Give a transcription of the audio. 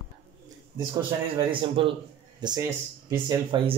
This question is very simple. This is PCl5 is